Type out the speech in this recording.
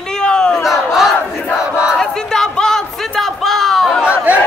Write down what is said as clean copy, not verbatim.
জিন্দাবাদ জিন্দাবাদ জিন্দাবাদ।